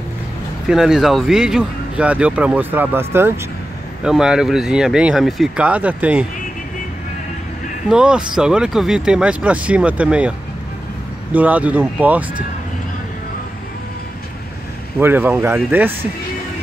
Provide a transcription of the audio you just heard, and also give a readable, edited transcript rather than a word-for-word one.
Finalizar o vídeo, já deu para mostrar bastante. É uma árvorezinha bem ramificada, tem... Nossa, agora que eu vi, tem mais para cima também, ó. Do lado de um poste. Vou levar um galho desse.